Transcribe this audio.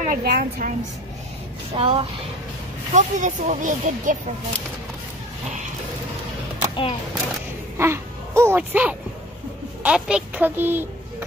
My Valentine's. So hopefully this will be a good gift for her. And oh, what's that? Epic Cookie.